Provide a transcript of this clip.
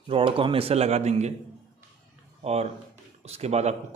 Rod को हम ऐसे लगा देंगे और उसके बाद आपको।